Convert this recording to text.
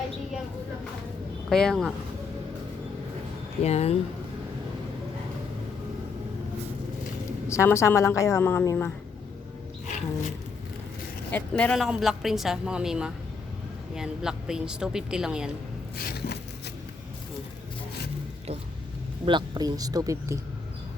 Kaya nga. Yan. Sama-sama lang kayo ha, mga mima. Yan. At meron akong Black Prince ha, mga mima. Yan, Black Prince. 250 lang yan. Ito. Black Prince, 250.